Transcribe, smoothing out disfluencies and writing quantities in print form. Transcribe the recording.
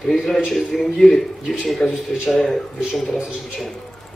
Приїжджає через 2 неділі, дівчинка зустрічає віршом Тараса Шевченка.